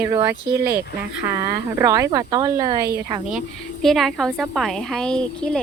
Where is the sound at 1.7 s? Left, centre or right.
Centre.